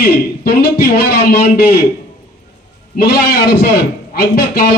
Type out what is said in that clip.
91ஆம் ஆண்டு முகலாய அரசர் அக்பர் கால.